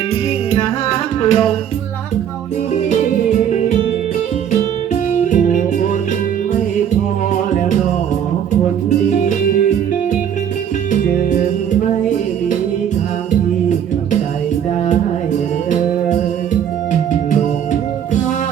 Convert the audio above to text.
ยิ่งนักหลงรักเขานี้ บุญไม่พอแล้วหนอคนดี จึงไม่มีทางที่กลับใจได้เลย หลงทา